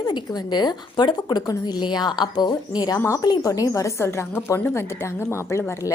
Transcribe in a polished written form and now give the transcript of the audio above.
ரேவதிக்கு வந்து புடவை கொடுக்கணும் இல்லையா? அப்போது நேராக மாப்பிள்ளையும் பொண்ணையும் வர சொல்கிறாங்க. பொண்ணு வந்துட்டாங்க, மாப்பிள்ளை வரல.